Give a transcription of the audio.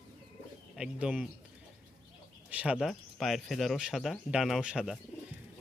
একদম সাদা, পায়ের ফেদারও সাদা, ডানাও সাদা।